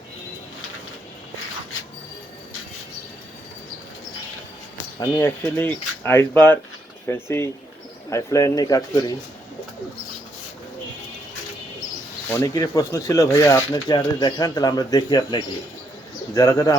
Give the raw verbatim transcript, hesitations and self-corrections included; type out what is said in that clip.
আমি actually আইসবার fancy high flyer নিয়ে কাজ করি। অনেকেরই প্রশ্ন ছিল, ভাইয়া আপনার চেহারা দেখান, তাহলে আমরা দেখি আপনাকে। যারা যারা।